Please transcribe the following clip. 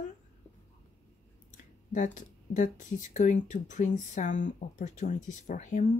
That is going to bring some opportunities for him.